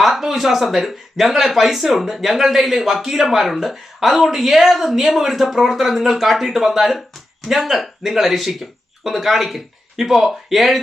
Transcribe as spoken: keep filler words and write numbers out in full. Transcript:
ആത്മവിശ്വാസം തരും. ഞങ്ങളെ പൈസയുണ്ട്, ഞങ്ങളുടെ കയ്യിൽ വക്കീലന്മാരുണ്ട്, അതുകൊണ്ട് ഏത് നിയമവിരുദ്ധ പ്രവർത്തനം നിങ്ങൾ കാട്ടിയിട്ട് വന്നാലും ഞങ്ങൾ നിങ്ങളെ രക്ഷിക്കും. ഒന്ന് കാണിക്കും. ഇപ്പോ ഏഴ്.